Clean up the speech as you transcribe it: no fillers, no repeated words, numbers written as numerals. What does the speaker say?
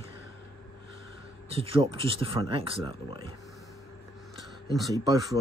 to drop just the front axle out of the way. You can see both